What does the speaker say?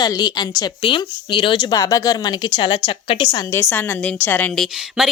తల్లి అని చెప్పి ఈరోజు బాబాగారు మనకి చాలా చక్కటి సందేశాన్ని అందించారండి. మరి.